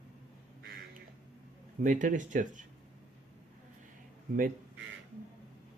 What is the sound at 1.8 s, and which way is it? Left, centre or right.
Speech, right.